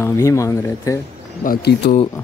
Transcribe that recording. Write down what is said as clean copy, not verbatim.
दाम ही मांग रहे थे, बाकी तो।